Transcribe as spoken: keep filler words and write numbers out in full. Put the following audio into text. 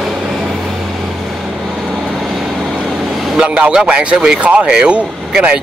Lần đầu các bạn sẽ bị khó hiểu cái này.